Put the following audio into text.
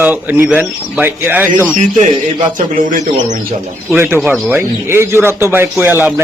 নিবেন ভাই, একদম। শীতে এই বাচ্চাগুলো উড়াইতে পারবো ইনশাল্লাহ। উড়াইতেও পারবো ভাই। এই জোড়া তো ভাই কইয়া লাভ নাই।